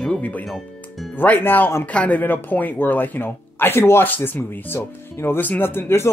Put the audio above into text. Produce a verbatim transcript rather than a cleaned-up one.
The movie, but you know, right now I'm kind of in a point where like, you know, I can watch this movie. So, you know, there's nothing, there's no